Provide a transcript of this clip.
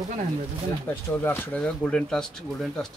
প্রাইসটা হবে 800 টাকা। Golden trust.